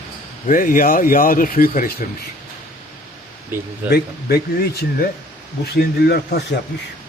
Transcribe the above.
Ve yağda suyu karıştırmış. Belli zaten. Beklediği için de bu silindirler pas yapmış.